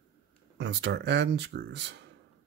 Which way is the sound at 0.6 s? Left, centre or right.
Right.